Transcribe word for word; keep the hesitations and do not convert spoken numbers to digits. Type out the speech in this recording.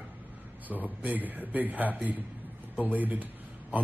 So a big, big happy belated.